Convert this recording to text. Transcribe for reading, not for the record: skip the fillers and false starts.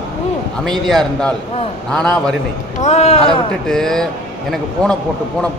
அமைதியாக இருந்தால் நானாக வருவேன். அதை விட்டுட்டு எனக்கு போனை போட்டு போனை.